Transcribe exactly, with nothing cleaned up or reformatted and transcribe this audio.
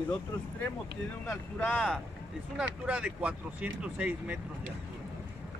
El otro extremo tiene una altura, es una altura de cuatrocientos seis metros de altura.